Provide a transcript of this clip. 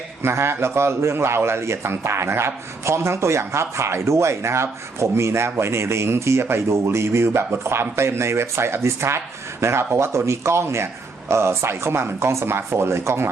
นะฮะแล้วก็เรื่องราวรายละเอียดต่างๆนะครับ พร้อมทั้งตัวอย่างภาพถ่ายด้วยนะครับ ผมมีแนบไว้ในลิงก์ที่จะไปดูรีวิวแบบบทความเต็มในเว็บไซต์ Appdiscuss นะครับ เพราะว่าตัวนี้กล้องเนี่ย ใส่เข้ามาเหมือนกล้องสมาร์ทโฟนเลยกล้องหลัง